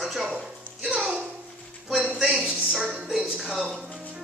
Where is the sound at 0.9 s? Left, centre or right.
Centre.